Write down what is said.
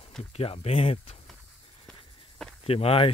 Do Quiabento. Que mais?